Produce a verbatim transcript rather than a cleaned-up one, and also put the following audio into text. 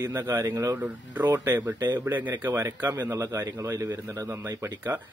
ചെയ്യുന്ന കാര്യങ്ങളോ, draw table, table എങ്ങനെയൊക്കെ വരക്കാം എന്നുള്ള കാര്യങ്ങളോ അതിൽ വരുന്നുണ്ട്. അത് നന്നായി പഠിക്കുക.